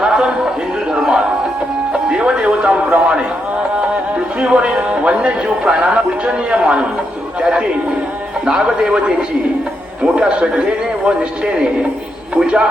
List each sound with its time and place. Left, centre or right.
0.9 s music: centre
4.4 s music: right
8.4 s a man's voice: centre
10.2 s speech: right
12.4 s a man's voice: centre